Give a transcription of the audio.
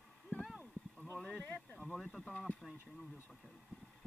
Não! A voleta tá lá na frente, aí não viu sua queda.